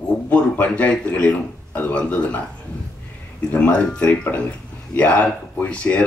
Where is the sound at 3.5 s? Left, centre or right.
Left.